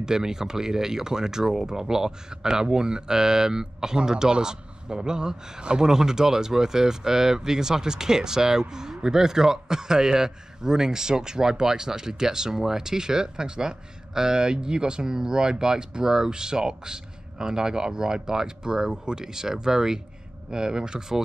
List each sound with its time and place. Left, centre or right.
0.0 s speech: right
5.9 s speech: centre